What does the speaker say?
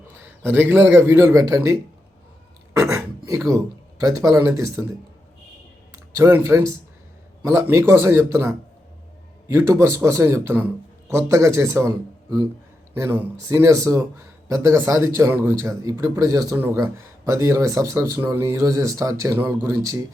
రెగ్యులర్గా వీడియోలు పెట్టండి, మీకు ప్రతిఫలం అనేది ఇస్తుంది. చూడండి ఫ్రెండ్స్, మళ్ళీ మీకోసం చెప్తున్నా, యూట్యూబర్స్ కోసం చెప్తున్నాను, కొత్తగా చేసేవాళ్ళు. నేను సీనియర్స్ పెద్దగా సాధించే వాళ్ళ గురించి కాదు, ఇప్పుడిప్పుడే చేస్తున్న ఒక 10-20 సబ్స్క్రైబ్స్ ఉన్న వాళ్ళని, ఈరోజే స్టార్ట్ చేసిన వాళ్ళ గురించి.